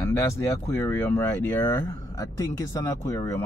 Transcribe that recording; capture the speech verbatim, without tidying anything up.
And that's the aquarium right there. I think it's an aquarium.